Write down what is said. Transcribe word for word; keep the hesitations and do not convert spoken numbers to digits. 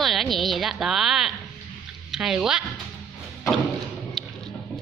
Rồi, đó, nhẹ vậy đó. Đó. Hay quá.